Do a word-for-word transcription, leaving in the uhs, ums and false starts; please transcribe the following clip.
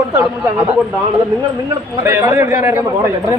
അതുകൊണ്ടാണ് നിങ്ങൾ നിങ്ങൾ എമർജൻസി.